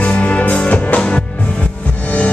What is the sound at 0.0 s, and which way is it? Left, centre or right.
Music, left.